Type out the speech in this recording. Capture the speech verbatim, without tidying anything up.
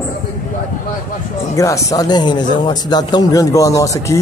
Engraçado, né, Renas? É uma cidade tão grande igual a nossa aqui.